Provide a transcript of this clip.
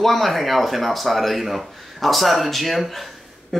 I might hang out with him outside of, you know, outside of the gym.